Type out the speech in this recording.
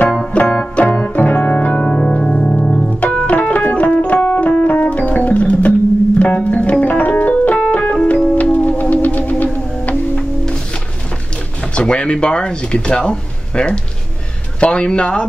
It's a whammy bar, as you can tell there. Volume knob.